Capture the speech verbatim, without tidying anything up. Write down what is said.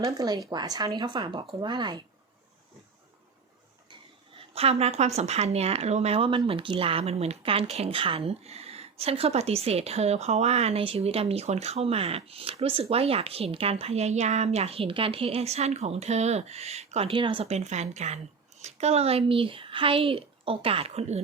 เริ่มกันเลยดีกว่าเช้านี้เขาฝากบอกคุณว่าอะไร ความรักความสัมพันธ์เนี้ยรู้ไหมว่ามันเหมือนกีฬามันเหมือนการแข่งขัน ฉันเคยปฏิเสธเธอ เพราะว่าในชีวิตมีคนเข้ามา รู้สึกว่าอยากเห็นการพยายาม อยากเห็นการ take action ของเธอ ก่อนที่เราจะเป็นแฟนกัน ก็เลยมีให้โอกาสคนอื่น